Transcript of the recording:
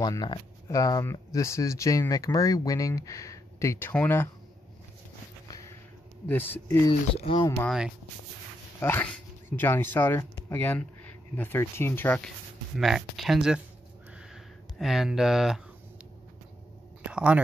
Won that. This is Jamie McMurray winning Daytona. This is, oh my, Johnny Sauter again in the 13 truck, Matt Kenseth, and Honor.